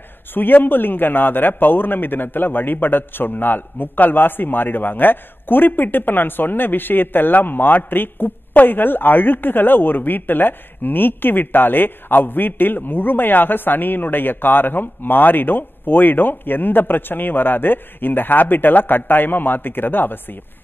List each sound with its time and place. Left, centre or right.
0.3 s a man's voice: left